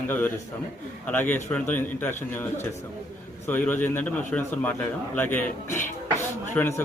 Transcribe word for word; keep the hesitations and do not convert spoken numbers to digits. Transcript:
వివరిస్తాము. అలాగే స్టూడెంట్తో ఇంటరాక్షన్ చేస్తాము. సో ఈ రోజు ఏంటంటే మేము స్టూడెంట్స్తో మాట్లాడాం. అలాగే స్టూడెంట్స్.